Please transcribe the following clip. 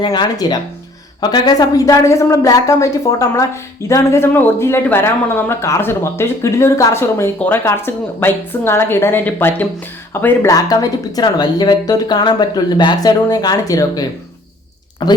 ഞാൻ കാണിച്ചു തരാം. ഓക്കെ ഗൈസ്, അപ്പോൾ ഇതാണ് ഗൈസ് നമ്മളെ black and white photo. നമ്മളെ ഇതാണ് ഗൈസ് നമ്മൾ ഒറിജിനലായിട്ട് വരാൻ പോണ നമ്മളെ കാർ ഷോറൂം. അത്യാവശ്യം കിടിലൊരു കാർ ഷോറൂം. കുറേ കാർസും ബൈക്സും കാണൊക്കെ ഇടാനായിട്ട് പറ്റും. അപ്പോൾ ഈ ഒരു black and white പിക്ചറാണ്, വലിയ വ്യക്തമായിട്ട് കാണാൻ പറ്റുള്ളൂ. ബാക്ക് സൈഡ് ഞാൻ കാണിച്ചു തരാം. ഓക്കെ, അപ്പോൾ.